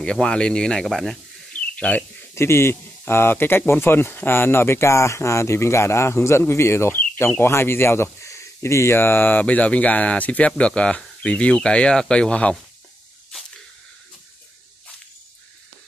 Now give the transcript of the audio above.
Cái hoa lên như thế này các bạn nhé. Đấy, thế thì cái cách bón phân NPK thì Vinh Gà đã hướng dẫn quý vị rồi, trong có hai video rồi. Thế thì bây giờ Vinh Gà xin phép được review cái cây hoa hồng.